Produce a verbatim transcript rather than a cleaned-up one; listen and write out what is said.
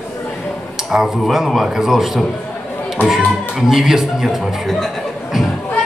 А в Иваново оказалось, что очень невест нет вообще.